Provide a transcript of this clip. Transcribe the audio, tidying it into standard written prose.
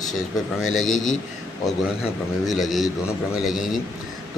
शेषफल प्रमेय लगेगी और गुणनखंड प्रमेय भी लगेगी, दोनों प्रमेय लगेंगी। तो।